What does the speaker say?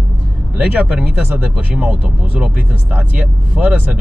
Legea permite să depășim autobuzul oprit în stație fără să ne